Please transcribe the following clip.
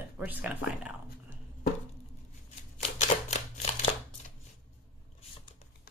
We're just going to find out.